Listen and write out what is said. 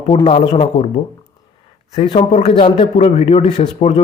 সম্পূর্ণ আলোচনা করব। সেই সম্পর্কে জানতে পুরো ভিডিওটি শেষ পর্যন্ত।